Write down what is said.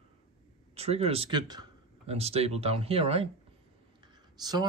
Trigger is good and stable down here, right? So